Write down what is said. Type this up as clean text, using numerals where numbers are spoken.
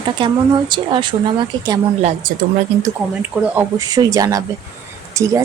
কেমন হয়েছে আর সোনামাকে কেমন লাগছে তোমরা কিন্তু কমেন্ট করে অবশ্যই জানাবে, ঠিক আছে?